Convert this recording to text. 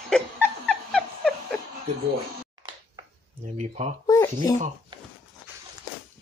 Good boy. Give me a paw. Give me a paw.